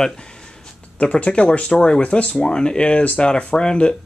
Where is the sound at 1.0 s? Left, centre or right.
Centre.